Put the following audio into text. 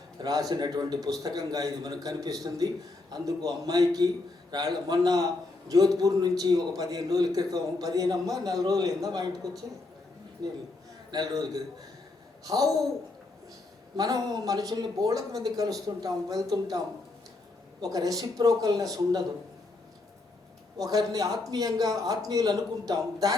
రాసినటువంటి పుస్తకంగా ఇది మనకు కనిపిస్తుంది. అందుకు అమ్మాయికి మొన్న జోధ్పూర్ నుంచి ఒక 15 రోజుల క్రితం, 15 అమ్మ నెల రోజులు అయిందా మా ఇంటికి వచ్చి, నేను నెల రోజుల క్రితం. హౌ మనం మనుషుల్ని బోళకు మంది కలుస్తుంటాం, వెళ్తుంటాం, ఒక రెసిప్రోకల్నెస్ ఉండదు. ఒకరిని ఆత్మీయంగా ఆత్మీయులు అనుకుంటాం. దాన్ని.